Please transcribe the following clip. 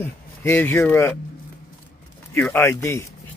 Here's your ID.